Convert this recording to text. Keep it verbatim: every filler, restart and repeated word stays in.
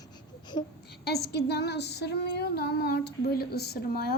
Eskiden ısırmıyordu ama artık böyle ısırmaya.